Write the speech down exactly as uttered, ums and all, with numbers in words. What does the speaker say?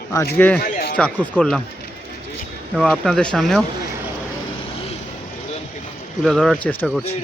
আজকে চাক্ষুষ করলাম এবং আপনাদের সামনেও তুলে ধরার চেষ্টা করছি।